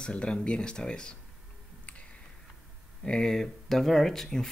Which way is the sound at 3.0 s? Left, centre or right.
Centre.